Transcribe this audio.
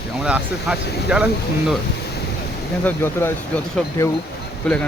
আমরা আস্তে হাঁটছি, এই জায়গাটা খুব সুন্দর। এখানে সব যত সব ঢেউ গুলো এখানে।